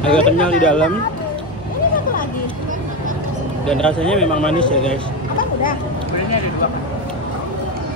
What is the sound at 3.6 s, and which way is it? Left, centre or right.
Speech, centre.